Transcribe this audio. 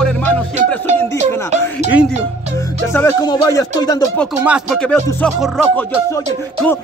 Hermano, siempre soy indígena, indio. Ya sabes cómo vaya, estoy dando un poco más porque veo tus ojos rojos. Yo soy el